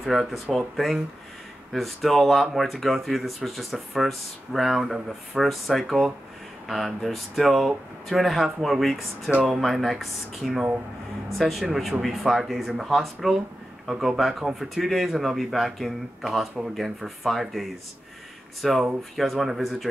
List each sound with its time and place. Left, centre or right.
0.0 s speech: centre